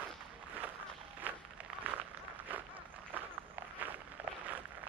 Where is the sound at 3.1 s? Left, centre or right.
Right.